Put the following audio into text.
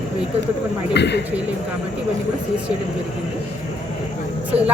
Vehicle తోటి మనం identify చేయలేము కాబట్టి ఇవన్నీ కూడా సీజ్ చేయడం జరిగింది. సో ఇలా.